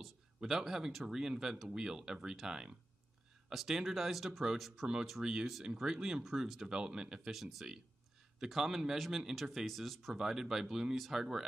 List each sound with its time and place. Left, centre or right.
0.4 s speech: centre
5.2 s speech: centre
6.2 s speech: centre
6.7 s speech: centre
7.2 s speech: centre
10.1 s speech: centre